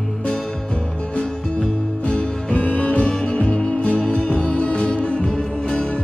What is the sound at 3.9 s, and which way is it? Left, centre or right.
Music, left.